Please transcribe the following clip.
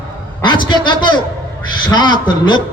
আজকে কত? 7 লক্ষ।